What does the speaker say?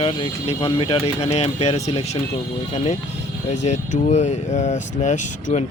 লিফান metre এখানে অ্যাম্পিয়ারে selection করব। এখানে এই যে 2/20।